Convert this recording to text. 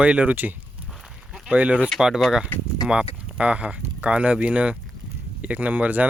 पहिलं रुची, पहिलं रुच पाठ बघा, माप, हा हा, कानं बिनं एक नंबर.